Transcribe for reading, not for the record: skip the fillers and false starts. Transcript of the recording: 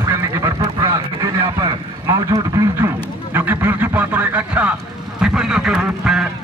करने की भरपूर प्रयास। लेकिन यहाँ पर मौजूद बिरजू, जो कि बिरजू पात्र एक अच्छा डिफेंडर के रूप में।